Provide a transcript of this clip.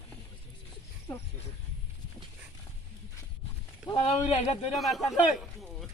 শালা উইরা এটা ধরে মাথা।